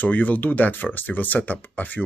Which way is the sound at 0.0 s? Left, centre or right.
Left.